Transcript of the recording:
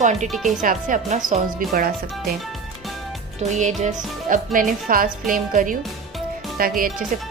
Quantity के हिसाब से अपना सॉस भी बढ़ा सकते हैं। तो ये जस्ट अब मैंने फास्ट फ्लेम करी हूँ ताकि अच्छे से।